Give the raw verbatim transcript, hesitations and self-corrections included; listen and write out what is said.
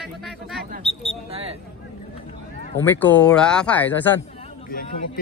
Ông Miko đã phải rời sân.